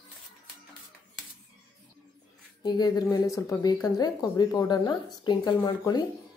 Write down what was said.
ಈಗ ಇದ್ರ ಮೇಲೆ ಸ್ವಲ್ಪ ಬೇಕಂದರೆ ಕೊಬ್ಬರಿ ಪೌಡರ್ನ ಸ್ಪ್ರಿಂಕಲ್ ಮಾಡ್ಕೊಳ್ಳಿ.